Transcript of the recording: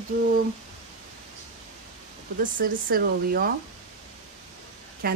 Bu da sarı sarı oluyor.